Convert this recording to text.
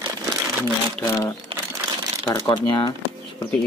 Ini ada barcode-nya seperti.